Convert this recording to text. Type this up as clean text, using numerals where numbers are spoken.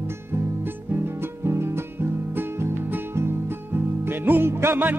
Que nunca.